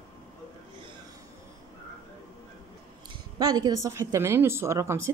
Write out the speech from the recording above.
بعد كده صفحة 80 والسؤال رقم 6.